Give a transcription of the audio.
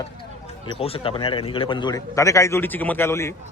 हे पाहू शकता आपण या ठिकाणी. इकडे पण जोडे. दादा, काही जोडीची किंमत काय लावली?